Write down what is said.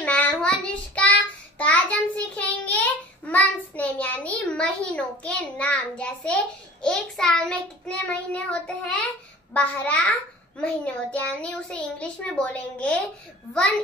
मैं हूं अनुष्का। तो आज हम सीखेंगे मंथ्स नेम यानी महीनों के नाम। जैसे एक साल में कितने महीने होते हैं? 12 महीने होते हैं, यानी उसे इंग्लिश में बोलेंगे 1।